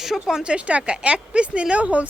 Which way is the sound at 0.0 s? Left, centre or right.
Centre.